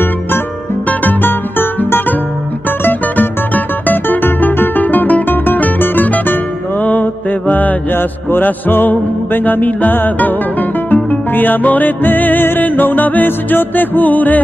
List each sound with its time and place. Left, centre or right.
0.8 s music: left